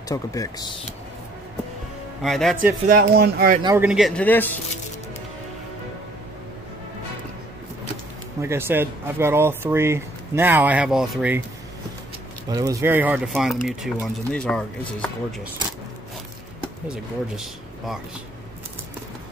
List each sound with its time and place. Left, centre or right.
0.1 s speech: centre
2.2 s speech: centre
2.9 s speech: right
3.6 s speech: centre
8.4 s speech: centre
12.4 s speech: centre
16.8 s speech: centre